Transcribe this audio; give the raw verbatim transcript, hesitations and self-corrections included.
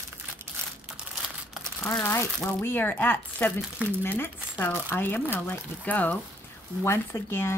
All right, well, we are at seventeen minutes, so I am gonna let you go. Once again,